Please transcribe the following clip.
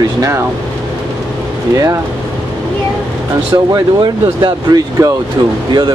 Bridge now. Yeah. Yeah. And so where does that bridge go to? The other